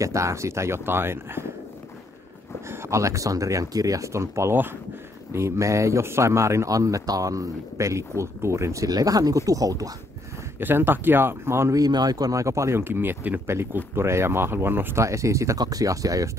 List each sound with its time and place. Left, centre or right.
0.0 s speech: right
2.7 s speech: right
8.8 s speech: right
10.6 s speech: right
11.8 s speech: right